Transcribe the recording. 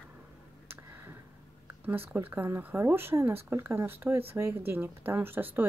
Насколько оно хорошее, насколько оно стоит своих денег. Потому что стоит.